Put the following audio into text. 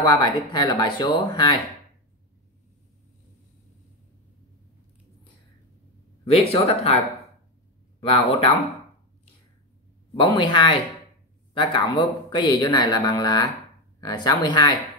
Qua bài tiếp theo là bài số 2. Viết số tích hợp vào ô trống. 42 ta cộng với cái gì chỗ này là bằng là 62.